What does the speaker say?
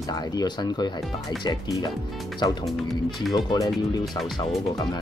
大啲，個身軀係大隻啲嘅，就同原著嗰個咧溜溜瘦瘦嗰個咁樣。